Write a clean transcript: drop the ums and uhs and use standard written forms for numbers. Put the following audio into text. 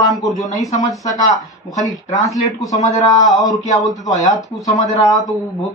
को जो नहीं समझ सका वो खाली ट्रांसलेट को समझ रहा और क्या बोलते तो आयात को समझ रहा, तो वो बहुत।